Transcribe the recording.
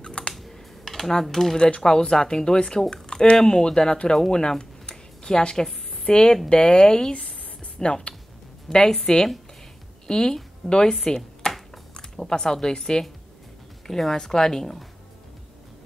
Tô na dúvida de qual usar. Tem dois que eu amo da Natura Una, que acho que é C10, não, 10C e 2C. Vou passar o 2C, que ele é mais clarinho.